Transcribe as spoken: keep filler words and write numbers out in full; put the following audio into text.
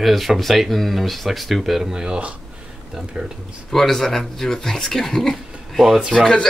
Is from Satan. And it was just like stupid. I'm like, ugh, damn Puritans. What does that have to do with Thanksgiving? Well, it's around. Because